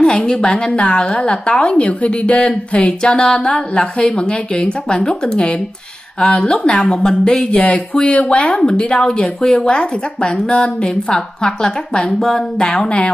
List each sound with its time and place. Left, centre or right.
0.0 s a woman's voice: left
9.2 s a woman's voice: centre